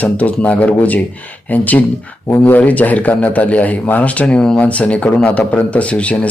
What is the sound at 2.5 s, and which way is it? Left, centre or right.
Speech, left.